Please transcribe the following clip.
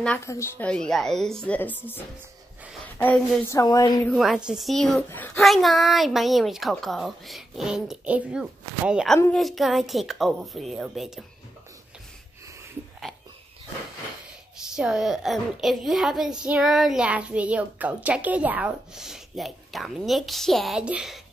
I'm not gonna show you guys this. And there's someone who wants to see you. Hi guys, my name is Coco, and I'm just gonna take over for a little bit. Right. So if you haven't seen our last video, go check it out. Like Dominic said.